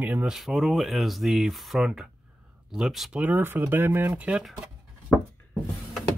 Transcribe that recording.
In this photo is the front lip splitter for the Badman kit.